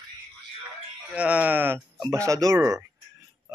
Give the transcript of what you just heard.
Ambassador.